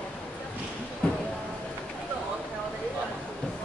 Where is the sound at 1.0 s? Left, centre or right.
Left.